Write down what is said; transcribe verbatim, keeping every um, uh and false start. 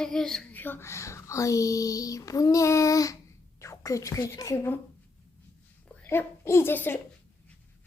Gözüküyor. Ay bu ne? Çok kötü gözüküyor bu. Böyle iyice sür.